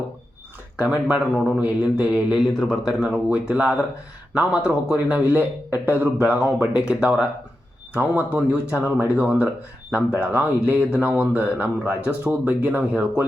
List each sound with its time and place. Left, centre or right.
0.8 s a man's voice: centre
2.5 s speech: centre
2.8 s a man's voice: centre